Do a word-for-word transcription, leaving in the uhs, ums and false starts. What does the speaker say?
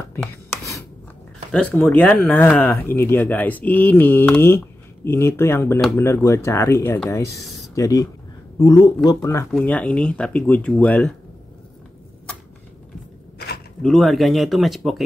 Nih. Terus kemudian, nah ini dia guys. Ini ini tuh yang benar-benar gue cari ya guys. Jadi dulu gue pernah punya ini, tapi gue jual. Dulu harganya itu Matchbox.